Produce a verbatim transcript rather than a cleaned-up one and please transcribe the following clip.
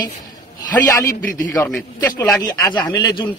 हरियाली वृद्धि गर्ने, त्यसको लागि आज हामीले जुन।